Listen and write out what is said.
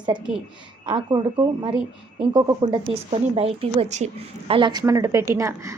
సరికి ఆ కొడుకు మరి ఇంకొక కుండ తీసుకొని బయటికి వచ్చి ఆ లక్ష్మణుడు పెట్టిన.